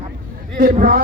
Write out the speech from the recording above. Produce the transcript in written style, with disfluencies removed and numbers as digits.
เรียบร้อย